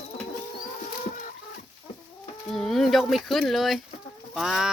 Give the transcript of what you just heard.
ยกไม่ขึ้นเลย ว้า